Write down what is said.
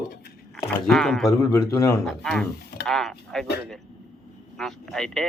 మా జీవితం పరుగులు పెడుతూనే ఉండాలి. గురుగారు నమస్కారం. అయితే.